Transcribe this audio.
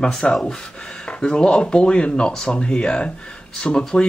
Myself. There's a lot of bullion knots on here. Some are